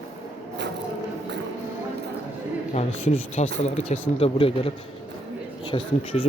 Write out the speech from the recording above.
Yani sinüzit hastaları kesinlikle buraya gelip kesin çözüm.